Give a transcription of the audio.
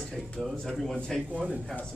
Take those. Everyone take one and pass them.